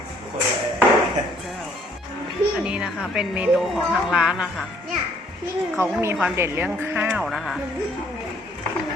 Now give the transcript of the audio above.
อันนี้นะคะเป็นเมนูของทางร้านนะคะ เนี่ย เขามีความเด่นเรื่องข้าวนะคะ